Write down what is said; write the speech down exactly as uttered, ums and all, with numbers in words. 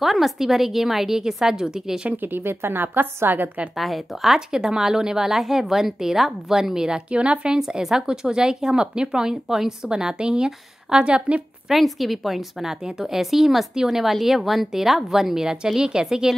और मस्ती भरे गेम आइडिया के साथ ज्योति creation kitty with fun आपका स्वागत करता है। तो आज के धमाल होने वाला है वन तेरा वन मेरा। क्यों ना फ्रेंड्स ऐसा कुछ हो जाए कि हम अपने पॉइंट्स तो बनाते ही हैं, आज अपने फ्रेंड्स के भी पॉइंट्स बनाते हैं। तो ऐसी ही मस्ती होने वाली है वन तेरा वन मेरा। चलिए कैसे खेलना।